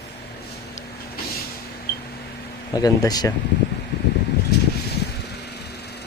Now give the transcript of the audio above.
Maganda siya.